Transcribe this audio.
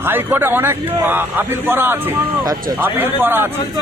হাইকোর্টে অনেক আপিল করা আছে। আচ্ছা। আপিল করা আছে।